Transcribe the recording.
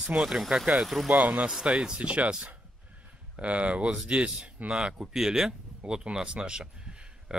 Смотрим, какая труба у нас стоит сейчас вот здесь на купели. Вот у нас наша.